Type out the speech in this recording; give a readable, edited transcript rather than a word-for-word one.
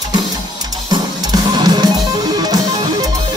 (no speech)